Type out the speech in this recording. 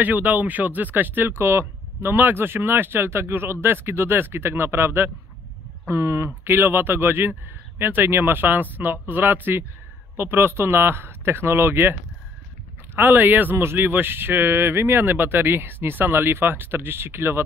Razie udało mi się odzyskać tylko no max 18, ale tak już od deski do deski tak naprawdę kilowatogodzin. Więcej nie ma szans, no z racji po prostu na technologię. Ale jest możliwość wymiany baterii z Nissana Leafa 40 kWh.